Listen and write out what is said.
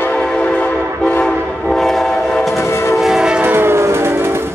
(no speech)